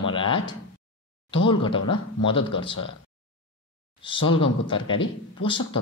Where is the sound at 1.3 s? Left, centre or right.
Centre.